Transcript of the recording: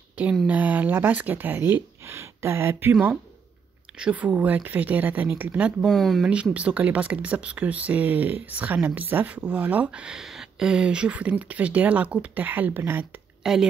كاين la basket هذه تاع بيوما، شوفوا كيفاش دايرة ثاني البنات. Bon، مانيش نلبس دوكا les baskets بزاف parce que c'est سخانه بزاف. Voilà، شوفوا ثاني كيفاش دايرة la coupe تاعها البنات، elle est.